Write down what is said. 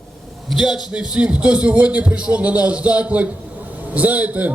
Вдячний всім, хто сьогодні прийшов на наш заклик. Знаєте,